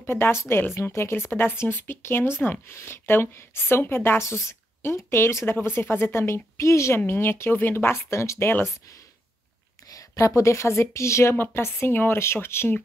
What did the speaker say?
Pedaço delas, não tem aqueles pedacinhos pequenos, não. Então, são pedaços inteiros que dá pra você fazer também pijaminha, que eu vendo bastante delas, pra poder fazer pijama pra senhora, shortinho.